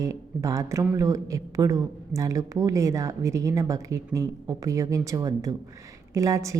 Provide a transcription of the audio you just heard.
బాత్రూంలో ఎప్పుడూ నలుపు లేదా విరిగిన బకెట్ని ఉపయోగించవద్దు. ఇలా.